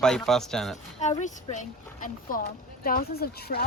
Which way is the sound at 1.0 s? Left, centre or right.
Centre.